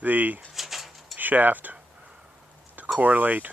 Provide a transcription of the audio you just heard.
the shaft to correlate.